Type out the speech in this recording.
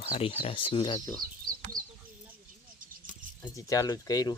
હારી હારા સિંગા જો હજી ચાલુ જ કર્યું.